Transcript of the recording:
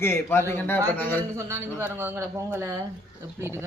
Okay, பாத்தீங்கன்னா இப்ப நாங்கள் சொன்னா நீங்க பாருங்க, உங்களோட பொங்கலை எப்படி இருக்கு.